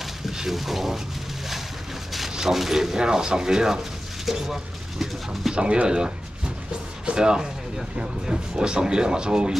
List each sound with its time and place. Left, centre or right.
0.0 s a sound: centre
2.3 s speech: centre
5.5 s speech: right